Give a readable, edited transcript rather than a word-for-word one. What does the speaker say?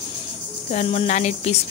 କାରଣ ମୋର୍ ନାନୀର୍ ପିସ୍।